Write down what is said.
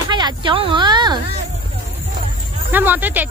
Hay là chống à. Nó mò tới.